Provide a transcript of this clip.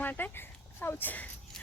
માટે. આવું છે.